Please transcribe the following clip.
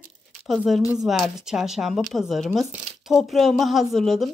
Pazarımız vardı, çarşamba pazarımız. Toprağımı hazırladım.